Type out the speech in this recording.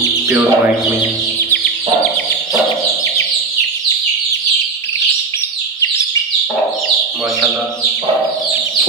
Pure white में माशाल्लाह।